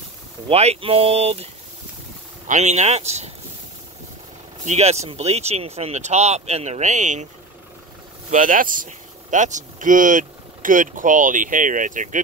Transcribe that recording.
White mold. I mean, that's, you got some bleaching from the top and the rain, but that's good quality hay right there. Good.